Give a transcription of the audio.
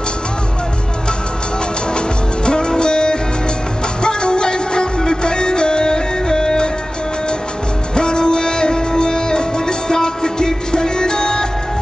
Run away, run away from me, baby. Run away when it starts to get crazy.